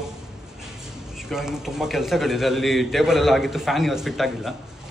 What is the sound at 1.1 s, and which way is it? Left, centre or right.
A man's voice, centre.